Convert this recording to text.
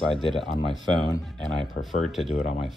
I did it on my phone, and I preferred to do it on my